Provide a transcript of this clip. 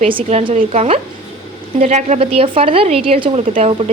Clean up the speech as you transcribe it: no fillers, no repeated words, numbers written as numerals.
பேசிக்கலாம்னு சொல்லியிருக்காங்க. இந்த டிராக்டரை பற்றிய ஃபர்தர் டீட்டெயில்ஸ் உங்களுக்கு தேவைப்பட்டு.